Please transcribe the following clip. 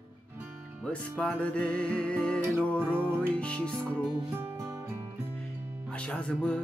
Mă spală de noroi și scrum, așează-mă.